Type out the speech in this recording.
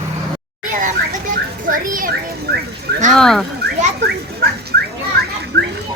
ಹಾಂ.